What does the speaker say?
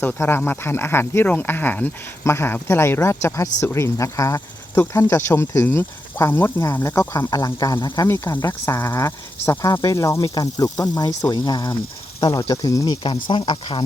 โสธรามาทานอาหารที่โรงอาหารมหาวิทยาลัยราชภัฏสุรินทร์นะคะ ทุกท่านจะชมถึงความงดงามและก็ความอลังการนะคะ มีการรักษาสภาพแวดล้อมมีการปลูกต้นไม้สวยงาม ตลอดจนถึงมีการสร้างอาคาร